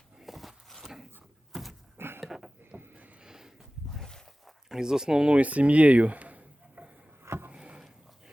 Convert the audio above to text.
Із основною сім'єю.